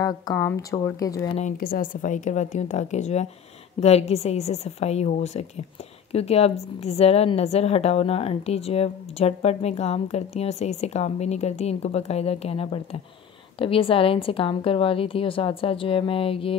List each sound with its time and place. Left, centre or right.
0.0 s speech: centre
1.3 s a woman's voice: left